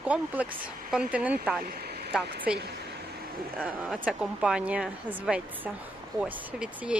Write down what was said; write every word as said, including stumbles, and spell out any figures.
Комплекс Континенталь. Так, цей, е, ця компанія зветься. Ось від цієї.